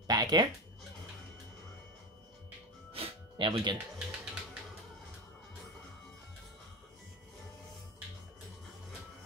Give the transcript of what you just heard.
Back here? Yeah, we good.